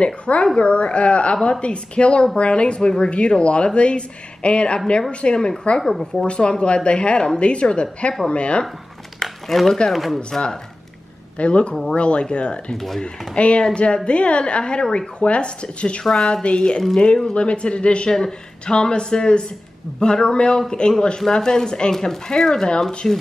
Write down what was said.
At Kroger, I bought these killer brownies. We reviewed a lot of these, and I've never seen them in Kroger before, so I'm glad they had them. These are the peppermint, and look at them from the side. They look really good. And then I had a request to try the new limited edition Thomas's Buttermilk English Muffins and compare them to